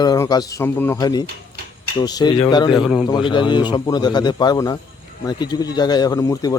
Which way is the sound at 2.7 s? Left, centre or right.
Centre.